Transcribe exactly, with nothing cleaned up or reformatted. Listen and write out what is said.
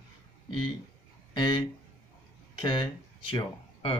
一 A K 九二。